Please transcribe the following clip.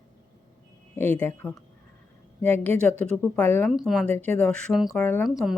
এই দেখো, যাকগে যতটুকু পারলাম তোমাদেরকে দর্শন করালাম। তোমরা।